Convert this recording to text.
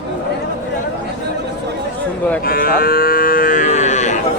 সুন্দর একটা সার।